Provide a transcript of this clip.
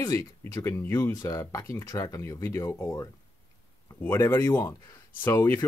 Music, which you can use a backing track on your video or whatever you want. So if you